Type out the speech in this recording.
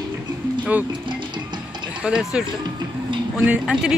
Oh, pas d'insulte. On est intelligent.